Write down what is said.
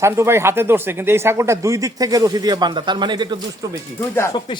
সান্টু ভাই হাতে ধরছে, কিন্তু এই ছাগলটা দুই দিক থেকে রশি দিয়ে বান্ধা, তার মানে এটা একটু দুষ্ট বেশি, শক্তি।